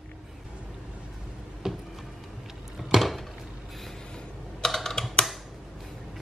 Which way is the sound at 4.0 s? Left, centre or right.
Left.